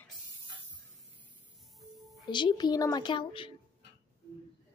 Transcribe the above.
Is she peeing on my couch?